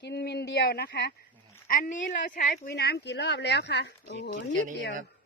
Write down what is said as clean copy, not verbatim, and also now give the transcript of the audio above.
กินมิลเดียวนะคะ นะครับ อันนี้เราใช้ปุ๋ยน้ำกี่รอบแล้วคะโอ้โห กินแค่ นิดเดียว นี้เองครับ